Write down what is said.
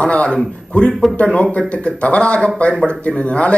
ஆனாலும் குறிப்பிட்ட நோக்கத்துக்கு தவறாக பயன்படுத்தினதுனால.